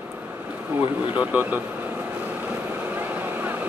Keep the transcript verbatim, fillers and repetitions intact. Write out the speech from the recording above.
อุ้ยอุ้ยรถรถรถ